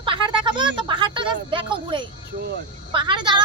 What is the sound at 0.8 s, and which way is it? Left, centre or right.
A woman's voice, centre.